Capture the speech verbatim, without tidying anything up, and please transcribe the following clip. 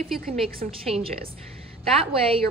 If you can make some changes. That way your